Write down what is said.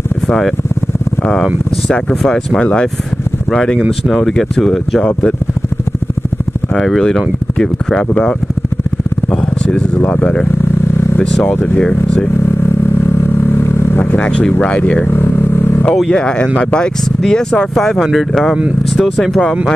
If I sacrifice my life riding in the snow to get to a job that I really don't give a crap about. Oh, see, this is a lot better. They salted here, see? I can actually ride here. Oh yeah, and my bikes, the SR500, still same problem.